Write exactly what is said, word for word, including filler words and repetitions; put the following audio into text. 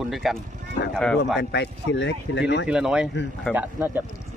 บุญด้วยกันนะครับ ร่วมกันไปทีละเล็กทีละ ทีละ น้อย ทีละน้อย ครับ จะน่าจะ